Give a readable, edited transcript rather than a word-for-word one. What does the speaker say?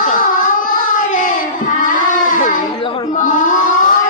অসমৰে ভাই।